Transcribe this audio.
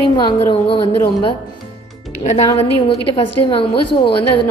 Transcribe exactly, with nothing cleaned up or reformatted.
Time வாங்குறவங்க வந்து ரொம்ப, நான் வந்து இவங்கக்கிட்ட ஃபஸ்ட் டைம் வாங்கும்போது ஸோ வந்து அது.